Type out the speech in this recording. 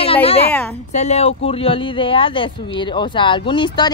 La idea. Se le ocurrió la idea de subir, o sea, alguna historia.